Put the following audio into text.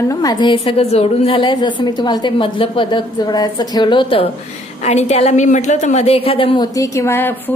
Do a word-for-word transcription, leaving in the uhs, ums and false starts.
माझं हे सगळं जोडून झालंय. जसं मी तुम्हाला ते मधलं पदक जोडायचं ठेवलं होतं आणि त्याला मी म्हटलं होतं मध्ये एखादा मोती किंवा फूल.